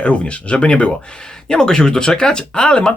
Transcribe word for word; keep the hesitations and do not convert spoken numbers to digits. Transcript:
Również, żeby nie było. Nie mogę się już doczekać, ale mam.